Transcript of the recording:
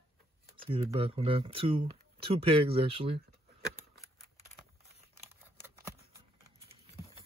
See the back on that. Two pegs actually.